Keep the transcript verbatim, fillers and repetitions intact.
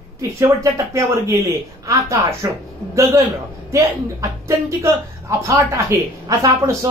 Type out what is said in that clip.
ते शेवटच्या टप्प्यावर गेले. आकाश, गगन ते अत्यंतिक अफाट आहे असं आपण.